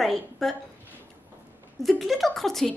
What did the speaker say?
But the little cottage.